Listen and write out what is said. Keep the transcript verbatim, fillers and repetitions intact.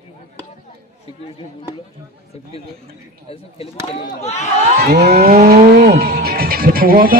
ও।